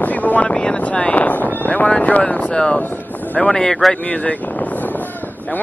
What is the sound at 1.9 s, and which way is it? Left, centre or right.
Vehicle, left.